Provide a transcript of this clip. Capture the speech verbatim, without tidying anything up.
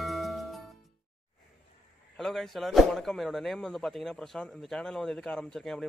Hello guys, எல்லாருக்கும் வணக்கம். என்னோட நேம் வந்து பார்த்தீங்கன்னா பிரசாந்த். இந்த சேனலை வந்து எதுக்கு ஆரம்பிச்சிருக்கேன் அப்படின்னு.